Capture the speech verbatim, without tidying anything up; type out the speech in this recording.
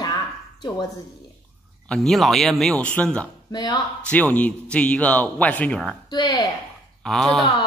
家就我自己。啊，你姥爷没有孙子？没有，只有你这一个外孙女儿。对。啊。